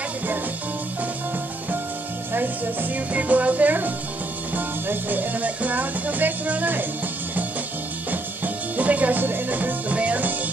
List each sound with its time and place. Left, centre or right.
2.3 s music: right
8.7 s music: right